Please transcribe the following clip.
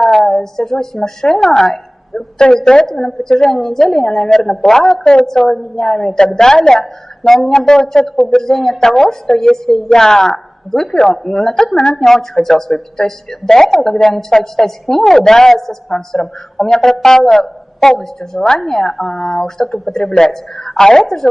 Сажусь в машину, то есть до этого на протяжении недели я, наверное, плакала целыми днями и так далее, но у меня было четкое убеждение того, что если я выпью, на тот момент мне очень хотелось выпить. То есть до этого, когда я начала читать книгу, да, со спонсором, у меня пропало полностью желание что-то употреблять. А это